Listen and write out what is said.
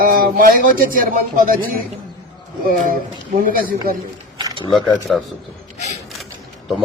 माळेगावच्या chairman पदाची भूमिका स्वीकारली. तुला काय त्रास होतो? तो.